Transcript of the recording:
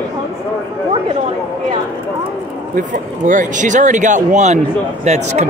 Working on it, yeah. She's already got one that's